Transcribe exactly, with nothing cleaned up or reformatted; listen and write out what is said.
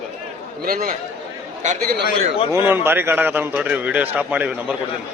Imran Karthik number ಹೇಳು. ಇವನು ಒಂದು ಭಾರಿ ಕಾಡಾಕತ್ತಾನ ನೋಡ್ರಿ. ವಿಡಿಯೋ ಸ್ಟಾಪ್ ಮಾಡಿ ನಂಬರ್ ಕೊಡ್ತೀನಿ.